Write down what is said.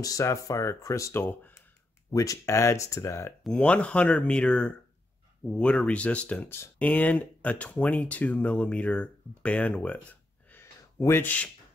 Sapphire crystal, which adds to that. 100 meter water resistance and a 22 millimeter bandwidth, which